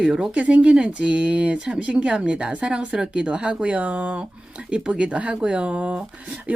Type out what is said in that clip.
이렇게 생기는지 참 신기합니다. 사랑스럽기도 하고요. 이쁘기도 하고요.